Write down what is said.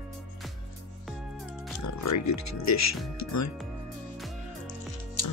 Not very good condition, though.